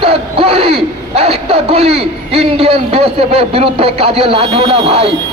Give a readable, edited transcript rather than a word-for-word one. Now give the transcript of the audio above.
একটা গুলি Indian BSF এর বিরুদ্ধে কাজে লাগলো না ভাই।